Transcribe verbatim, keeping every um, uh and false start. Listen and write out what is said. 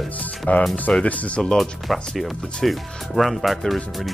Um, so this is a large capacity of the two. Around the back there isn't really